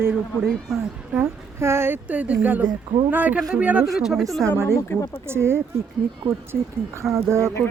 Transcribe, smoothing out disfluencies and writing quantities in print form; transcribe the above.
উপরে পার্কটা। হ্যাঁ, এই তো এই এই দেখো, খুব না, এখানটা বিয়ারা তুমি ছবি সুন্দর, সবাই তুলে দাও সামারে মামুকে, পাপাকে। ঘুরছে, পিকনিক করছে, কেউ খাওয়া দাওয়া করছে।